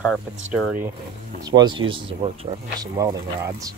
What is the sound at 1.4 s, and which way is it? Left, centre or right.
Speech, centre.